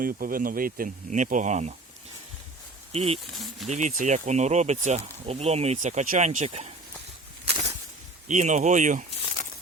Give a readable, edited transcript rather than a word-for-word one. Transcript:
Повинно вийти непогано. І дивіться, як воно робиться. Обломується качанчик. І ногою.